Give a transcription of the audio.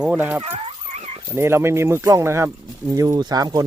นะครับ วันนี้เราไม่มีมือกล้องนะครับ อยู่3 คน